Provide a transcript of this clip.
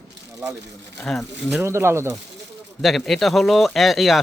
হ্যাঁ, মেরুন তো লালও দাও। দেখেন এটা হলো।